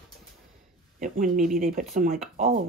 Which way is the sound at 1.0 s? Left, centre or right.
Right.